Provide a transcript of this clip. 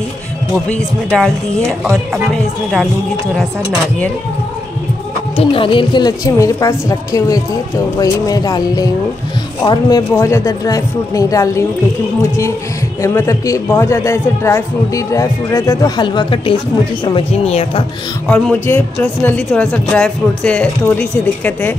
वो भी इसमें डाल दी है। और अब मैं इसमें डालूँगी थोड़ा सा नारियल। तो नारियल के लच्छे मेरे पास रखे हुए थे तो वही मैं डाल रही हूँ। और मैं बहुत ज़्यादा ड्राई फ्रूट नहीं डाल रही हूँ क्योंकि मुझे मतलब कि बहुत ज़्यादा ऐसे ड्राई फ्रूट ही ड्राई फ्रूट रहता है तो हलवा का टेस्ट मुझे समझ ही नहीं आता। और मुझे पर्सनली थोड़ा सा ड्राई फ्रूट से थोड़ी सी दिक्कत है।